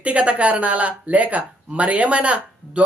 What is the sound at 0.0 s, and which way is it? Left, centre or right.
A woman's voice, right.